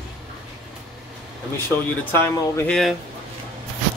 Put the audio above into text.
Let me show you the timer over here.